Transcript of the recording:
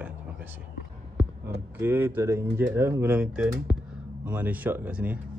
Terima kasih. Okey, kita ada inject dah guna meter ni. Memang ada short kat sini.